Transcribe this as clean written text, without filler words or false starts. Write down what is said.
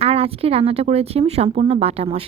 আর আজকে রান্নাটা করেছি আমি সম্পূর্ণ বাটা মশলা।